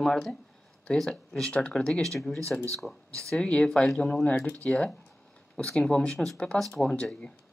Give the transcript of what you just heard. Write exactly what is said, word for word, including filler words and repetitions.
मार दें तो ये रिस्टार्ट कर देगी H T T P service को, जिससे ये फाइल जो हम लोगों ने एडिट किया है उसकी इन्फॉर्मेशन उस पर पास पहुंच जाएगी।